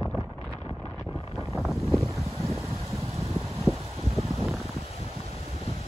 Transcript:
(no speech)